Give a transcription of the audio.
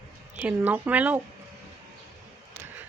เห็นนกไหมลูก?